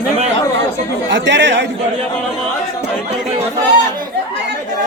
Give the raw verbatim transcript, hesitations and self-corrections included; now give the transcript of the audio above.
અત્યારે.